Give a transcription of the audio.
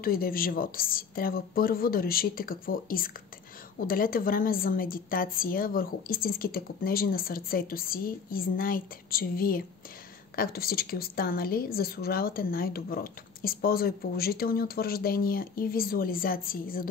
И да е в живота си. Трябва първо да решите какво искате. Отделете време за медитация върху истинските копнежи на сърцето си и знайте, че вие, както всички останали, заслужавате най-доброто. Използвай положителни утвърждения и визуализации, за да